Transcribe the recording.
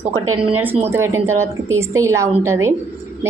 ఒక 10 మినిట్స్ మూత పెట్టిన తర్వాత తీస్తే ఇలా ఉంటుంది.